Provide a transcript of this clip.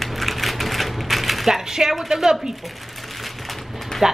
Gotta share with the little people. Gotta